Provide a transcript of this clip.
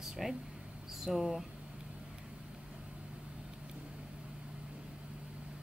Right? So.